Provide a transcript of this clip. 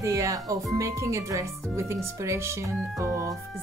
Idea of making a dress with inspiration of